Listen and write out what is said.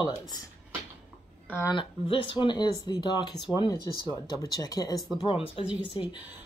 Colours. And this one is the darkest one. I just got to double check it. It's the bronze. As you can see,